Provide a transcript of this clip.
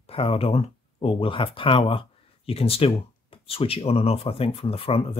powered on, or will have power. You can still switch it on and off, I think, from the front of